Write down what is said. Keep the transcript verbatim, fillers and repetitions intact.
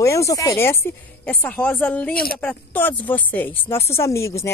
O Enzo oferece essa rosa linda para todos vocês, nossos amigos, né?